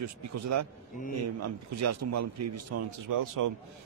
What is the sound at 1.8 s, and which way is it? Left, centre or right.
Speech, right.